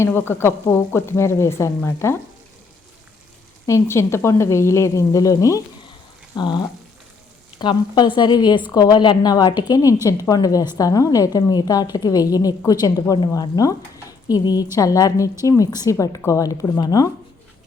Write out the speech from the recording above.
నేను ఒక కప్పు కొత్తిమీర వేసాను అనమాట. నేను చింతపండు వేయలేదు ఇందులోని. కంపల్సరీ వేసుకోవాలి అన్న వాటికి నేను చింతపండు వేస్తాను, లేకపోతే మిగతా వాటికి వెయ్యను, ఎక్కువ చింతపండు వాడను. ఇది చల్లారనిచ్చి మిక్సీ పట్టుకోవాలి ఇప్పుడు మనం.